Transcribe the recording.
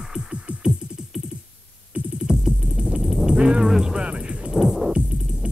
Fear is vanishing.